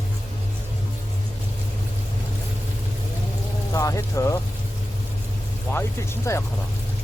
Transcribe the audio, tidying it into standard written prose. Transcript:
자, 히트. 와, 입질 진짜 약하다.